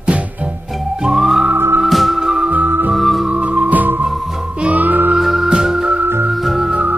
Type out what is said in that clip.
(no speech)